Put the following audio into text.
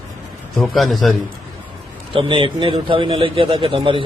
ધોકા ને સરી. તમને એકને જ ઉઠાવીને લઈ ગયા હતા કે તમારી?